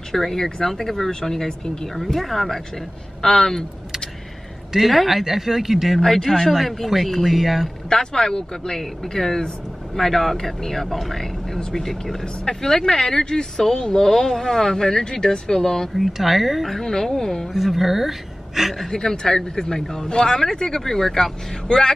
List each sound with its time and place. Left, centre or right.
0.1 s speech: centre
4.7 s speech: centre
5.9 s speech: centre
7.9 s speech: centre
16.0 s speech: centre
17.5 s speech: centre
18.9 s speech: centre